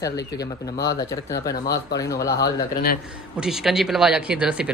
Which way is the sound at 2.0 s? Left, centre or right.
Centre.